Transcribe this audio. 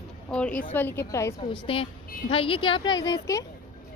और इस वाली के प्राइस पूछते हैं। भाई ये क्या प्राइस है इसके?